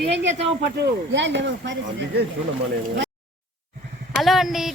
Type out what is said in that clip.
ఏం చేస్తావు పట్టు? అందుకే చూడమ్మా నేను. హలో అండి.